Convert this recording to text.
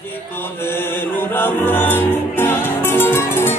De luna blanca.